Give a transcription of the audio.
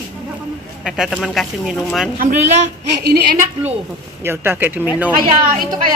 Ada teman kasih minuman. Alhamdulillah. Ini enak loh. Ya udah kayak diminum. Kayak itu kayak.